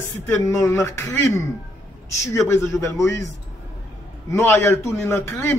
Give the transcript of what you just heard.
Site non l nan krim tiye prezidan Jovenel Moïse, non Ariel tou li nan krim.